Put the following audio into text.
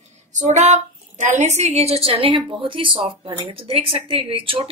Soda डालने से ये जो चने हैं बहुत ही सॉफ्ट बनेंगे। तो देख सकते हैं छोटे।